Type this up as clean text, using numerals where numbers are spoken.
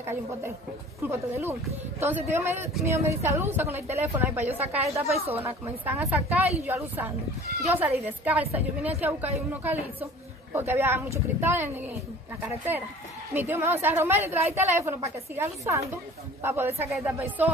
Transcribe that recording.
Cayó un pote de luz. Entonces el tío mío me dice, alusa con el teléfono ahí para yo sacar a esta persona. Comenzaron a sacar y yo aluzando. Yo salí descalza, yo vine aquí a buscar unos calizos porque había muchos cristales en la carretera. Mi tío me dijo, o sea, Romero, trae el teléfono para que siga aluzando, para poder sacar a esta persona.